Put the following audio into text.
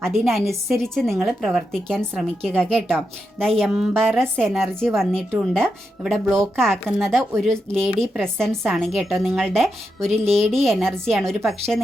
അതിനനുസരിച്ച് നിങ്ങൾ പ്രവർത്തിക്കാൻ ശ്രമിക്കുക കേട്ടോ. The embarrass energy വന്നിട്ടുണ്ട്. ഇവിടെ ബ്ലോക്ക് ആക്കുന്നത് ഒരു ലേഡി പ്രസൻസ് ആണ് കേട്ടോ. നിങ്ങളുടെ ഒരു ലേഡി എനർജിയാണ്. ഒരു പക്ഷേ.